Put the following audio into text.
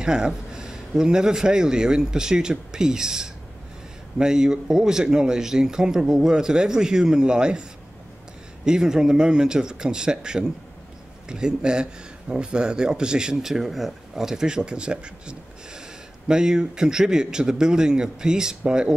Have will never fail you in pursuit of peace. May you always acknowledge the incomparable worth of every human life, even from the moment of conception. A little hint there of the opposition to artificial conception, isn't it? May you contribute to the building of peace by